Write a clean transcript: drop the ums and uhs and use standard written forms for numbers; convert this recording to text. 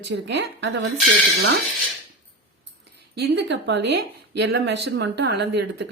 வச்சிருக்கேன், அதை வந்து சேர்த்துக்கலாம். இந்த கப்பாலேயே எல்லா மெஷர்மெண்ட்டும் அளந்து எடுத்துக்கலாம்.